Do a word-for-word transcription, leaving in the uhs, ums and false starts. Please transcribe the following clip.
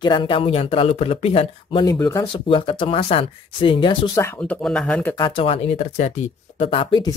Pikiran kamu yang terlalu berlebihan menimbulkan sebuah kecemasan sehingga susah untuk menahan kekacauan ini terjadi. Tetapi di